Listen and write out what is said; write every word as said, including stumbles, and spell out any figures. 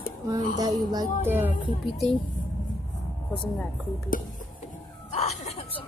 Um, that you like the creepy thing? Wasn't that creepy?